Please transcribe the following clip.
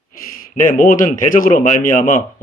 내 모든 대적으로 말미암아.